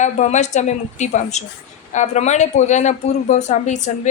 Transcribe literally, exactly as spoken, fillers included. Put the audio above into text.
આ ભવમાં જ તમે મુક્તિ પામશો. આ પ્રમાણે પોતાના પૂર્વભવ સાંભળી.